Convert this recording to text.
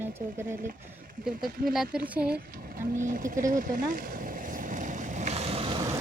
वगैरे आले. ते बोलतात, तुम्ही लातूरचे आहे, आम्ही तिकडे होतो ना.